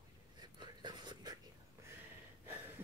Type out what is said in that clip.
Screw it completely up.